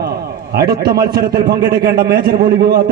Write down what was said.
അടുത്ത മത്സരത്തിൽ പങ്കെടുക്കേണ്ട major volley.